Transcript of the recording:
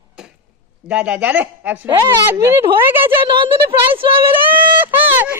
যা যা যা রে, 100 এই 1 মিনিট হয়ে গেছে, নন্দিনী প্রাইজ পাবে রে।